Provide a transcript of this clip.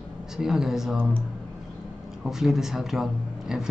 So yeah guys, hopefully this helped y'all. If